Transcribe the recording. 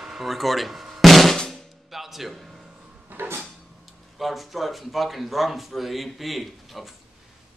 We're recording. About to. About to start some fucking drums for the EP of.